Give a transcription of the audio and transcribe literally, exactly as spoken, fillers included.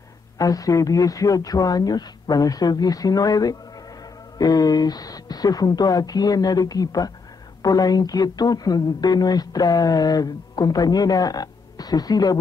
Hace dieciocho años, van a ser diecinueve, eh, se fundó aquí en Arequipa por la inquietud de nuestra compañera Cecilia.